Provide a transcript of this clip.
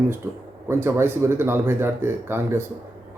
Communist, కొంచెం వయసు పెరిగితే 40 దాటితే కాంగ్రెస్.